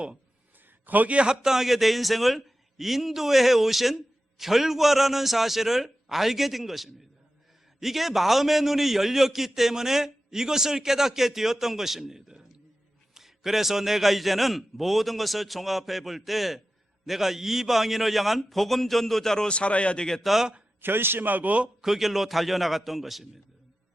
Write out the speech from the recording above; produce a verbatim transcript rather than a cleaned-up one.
거기에 합당하게 내 인생을 인도해 오신 결과라는 사실을 알게 된 것입니다. 이게 마음의 눈이 열렸기 때문에 이것을 깨닫게 되었던 것입니다. 그래서 내가 이제는 모든 것을 종합해 볼 때 내가 이방인을 향한 복음 전도자로 살아야 되겠다 결심하고 그 길로 달려나갔던 것입니다.